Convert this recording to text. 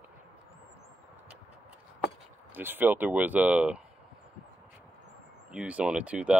This filter was used on a